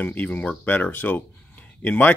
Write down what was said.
even work better. So in my